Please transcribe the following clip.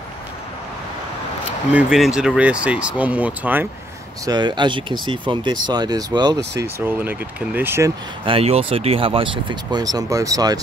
Moving into the rear seats one more time. So as you can see from this side as well, the seats are all in a good condition, and you also do have ISOFIX points on both sides.